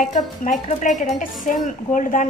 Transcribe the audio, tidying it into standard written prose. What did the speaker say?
Microplated అంటే same gold దాని.